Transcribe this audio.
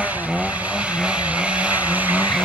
(no speech)